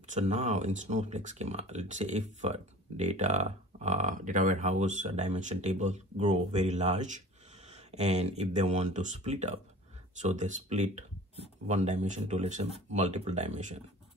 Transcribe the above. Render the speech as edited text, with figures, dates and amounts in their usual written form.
So now in Snowflake schema, let's say if data warehouse dimension table grow very large, and if they want to split up, so they split one dimension to, let's say, multiple dimension.